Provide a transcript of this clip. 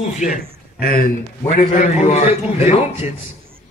Vient. And whenever you are anointed,